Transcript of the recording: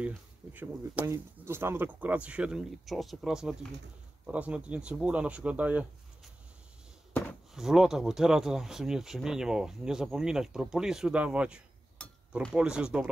Jak się mówi, oni dostaną taką kurację 7 dni, czosnek raz na tydzień cebula na przykład daję w lotach, bo teraz to w sumie przemienię, bo nie zapominać propolisu dawać. Propolis jest dobra.